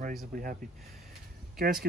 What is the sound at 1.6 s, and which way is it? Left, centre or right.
Speech, right.